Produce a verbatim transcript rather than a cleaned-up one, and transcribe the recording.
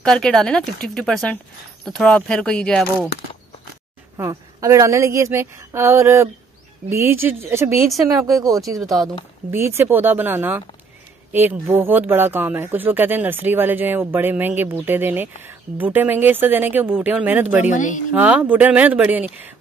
करके डालें ना fifty fifty percent, तो थोड़ा फिर कोई जो है वो, हाँ अब ये डालने लगी है इसमें। और बीज, अच्छा बीज से मैं आपको एक और चीज़ बता दूं, बीज से पौधा बनाना एक बहुत बड़ा काम है। कुछ लोग कहते हैं नर्सरी वाले जो हैं वो बड़े महंगे बूटे देने, बूटे महंगे इससे देने कि बूटे और मेहनत बड़ी होनी, हाँ बूटे और मेहनत बड़ी होनी।